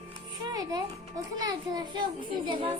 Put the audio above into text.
Şöyle bakın arkadaşlar, bu devasa.